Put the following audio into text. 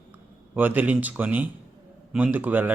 వదిలించుకొని ముందుకు వెళ్ళ.